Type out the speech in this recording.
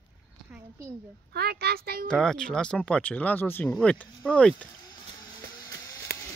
Hai, împinge. Hai că asta e ultima. Taci, lasă-o în pace, lasă-o singur. Uite, uite.